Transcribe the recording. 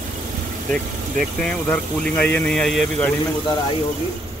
देखते हैं उधर कूलिंग आई है नहीं आई है अभी गाड़ी में। उधर आई होगी।